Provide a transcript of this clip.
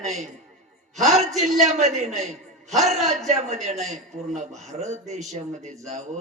नाही, हर जिल्ह्यामध्ये नाही, हर राज्यामध्ये नाही, पूर्ण भारत देशामध्ये जावं.